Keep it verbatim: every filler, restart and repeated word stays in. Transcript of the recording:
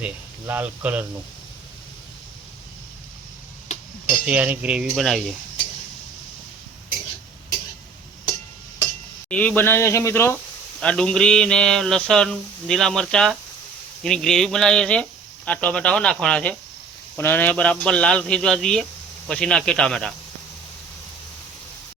લાલ કલરનું. પછી આની ગ્રેવી બનાવીએ. ગ્રેવી બનાવીએ છીએ મિત્રો. આ ડુંગળી ને લસણ, લીલા મરચાં, એની ગ્રેવી બનાવીએ છીએ. આ ટોમેટા નાખવાના છે, પણ એને બરાબર લાલ થઈ જવા દઈએ, પછી નાખીએ ટામેટા.